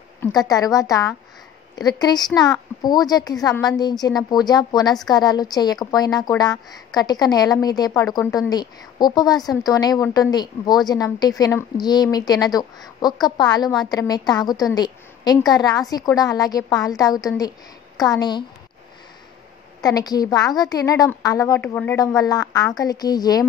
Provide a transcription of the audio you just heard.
ఇంకా తరువాత కృష్ణ పూజకి సంబంధించిన పూజ పునస్కారాలు చేయకపోయినా కూడా కటిక నేల మీదే పడుకుంటుంది. ఉపవాసంతోనే ఉంటుంది. భోజనం టిఫిన్ ఏమీ తినదు. ఒక్క పాలు మాత్రమే తాగుతుంది. ఇంకా రాశి కూడా అలాగే పాలు తాగుతుంది. కానీ తనకి బాగా తినడం అలవాటు ఉండడం వల్ల ఆకలికి ఏం